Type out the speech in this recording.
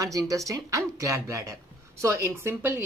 Large intestine and gallbladder. So in simple,